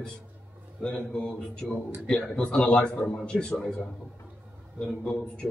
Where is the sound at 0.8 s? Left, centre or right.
Centre.